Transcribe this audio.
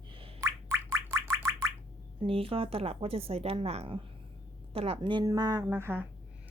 อันนี้ก็ตลับก็จะใส่ด้านหลัง ตลับแน่นมากนะคะ